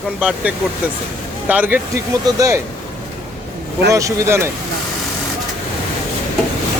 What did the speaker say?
এখন বারটেক করতেছে, টার্গেট ঠিক মতো দেয়, কোনো অসুবিধা নাই।